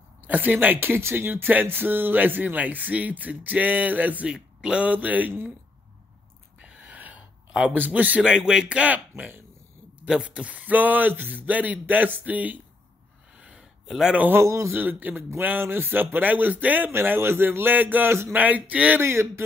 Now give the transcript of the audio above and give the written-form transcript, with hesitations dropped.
I seen like kitchen utensils. I seen like seats and chairs. I seen clothing. I was wishing I wake up, man. The floors was very dusty. A lot of holes in the ground and stuff. But I was there, man. I was in Lagos, Nigeria.